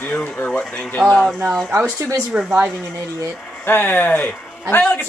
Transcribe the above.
Do or what Dane came down. Oh no, I was too busy reviving an idiot. Hey! Hey, look, it's